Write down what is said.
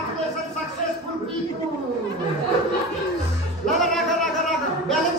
Successful people. ल ल, राख राख राख, ब्यालेन्स।